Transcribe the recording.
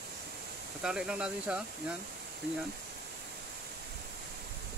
Tatali lang natin siya. Yan. Ganyan.